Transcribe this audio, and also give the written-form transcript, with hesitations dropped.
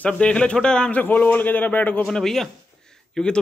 सब देख ले छोटे, आराम से खोल वोल के जरा बैठ को अपने भैया, क्योंकि।